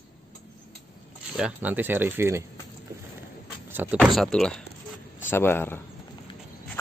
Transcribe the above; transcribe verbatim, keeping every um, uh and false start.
Ya, nanti saya review nih. Satu persatu lah. Sabar.